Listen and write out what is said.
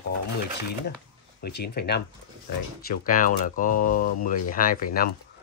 Có 19,5. Đấy, chiều cao là có 12,5.